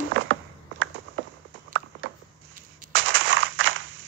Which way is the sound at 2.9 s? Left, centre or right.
Right.